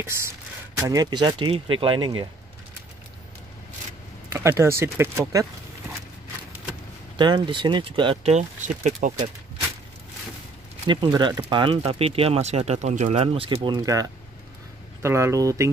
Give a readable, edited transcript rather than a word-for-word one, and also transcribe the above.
Hanya bisa di reclining ya. Ada seat back pocket dan di sini juga ada seat back pocket. Ini penggerak depan, tapi dia masih ada tonjolan meskipun nggak terlalu tinggi.